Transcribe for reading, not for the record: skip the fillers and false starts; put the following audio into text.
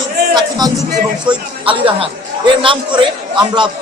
সাকিব আঞ্জুম এবং শহীদ আলী রায়হান এর নাম করে আমরা।